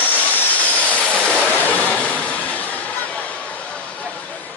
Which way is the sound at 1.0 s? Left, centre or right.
Left.